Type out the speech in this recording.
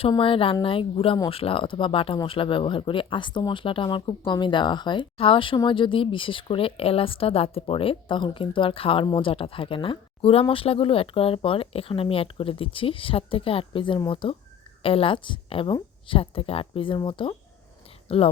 সময় রান্নায় গুঁড়া মশলা অথবা বাটা মশলা ব্যবহার করি, আস্ত মশলাটা আমার খুব কমই দেওয়া হয়। খাওয়ার সময় যদি বিশেষ করে এলাচটা দাঁতে পড়ে তখন কিন্তু আর খাওয়ার মজাটা থাকে না। গুঁড়া মশলাগুলো অ্যাড করার পর এখন আমি অ্যাড করে দিচ্ছি 7 থেকে 8 পিসের মতো এলাচ এবং 7 থেকে 8 পিসের মতো লবঙ্গ।